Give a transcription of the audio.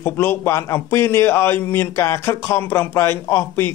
ភពលោកបានអំពាវនាវឲ្យមានការខិតខំប្រឹងប្រែងអស់ពី